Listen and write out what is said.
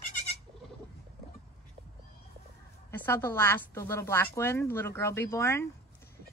I saw the little black one, little girl be born.